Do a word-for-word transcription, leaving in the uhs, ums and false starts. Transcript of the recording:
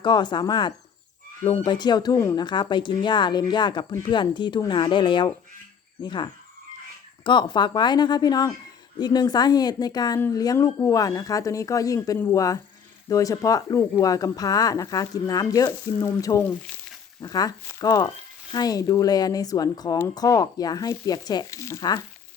ก็สามารถ ลงไปเที่ยวทุ่งนะคะ ไปกินหญ้าเล็มหญ้ากับเพื่อนๆที่ทุ่งนาได้แล้ว นี่ค่ะ ก็ฝากไว้นะคะพี่น้องอีกหนึ่งสาเหตุในการเลี้ยงลูกวัวนะคะ ตัวนี้ก็ยิ่งเป็นวัว โดยเฉพาะลูกวัวกำพร้านะคะ กินน้ำเยอะกินนมชง นะคะ ก็ให้ดูแลในส่วนของคอกอย่าให้เปียกแฉะนะคะ